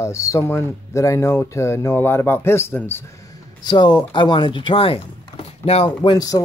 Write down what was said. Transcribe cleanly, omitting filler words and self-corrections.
Someone that I know to know a lot about pistons. So I wanted to try them. Now, when